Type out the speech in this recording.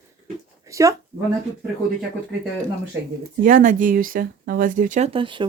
Все? Вона тут приходить, як відкрите, на мишей дивиться. Я надіюся на вас, дівчата, що